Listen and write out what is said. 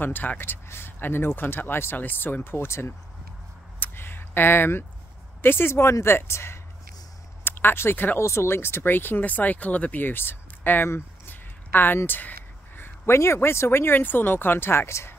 Contact and the no contact lifestyle is so important. This is one that actually kind of also links to breaking the cycle of abuse. And when you're in full no contact,